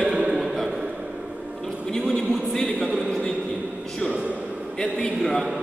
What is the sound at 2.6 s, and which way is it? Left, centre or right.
Speech, centre.